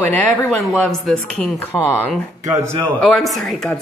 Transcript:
And everyone loves this King Kong. Godzilla. Oh, I'm sorry, Godzilla.